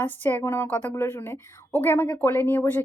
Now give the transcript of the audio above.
হাসছে এখন আমার কথাগুলো শুনে। ওকে আমাকে কোলে নিয়ে বসে।